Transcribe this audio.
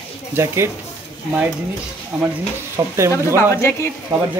Jacket, মায়ের জিনিস, আমার জিনিস, সবটাই। বাবার জ্যাকেট। বাবার।